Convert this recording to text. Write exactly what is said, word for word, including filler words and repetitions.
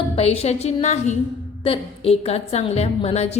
पैशाची नाही, तर एका चांगल्या मनाची.